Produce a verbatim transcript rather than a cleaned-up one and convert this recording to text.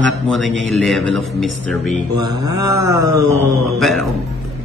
Muna niya yung level of mystery. Wow! Oo, pero.